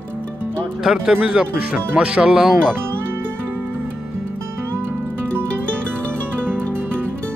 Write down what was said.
Tertemiz yapmışsın. Maşallahın var.